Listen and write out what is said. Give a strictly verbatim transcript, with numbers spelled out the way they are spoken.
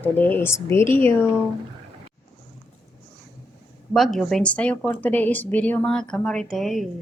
Today's video. Baguio beans tayo for today's video, mga kamarites.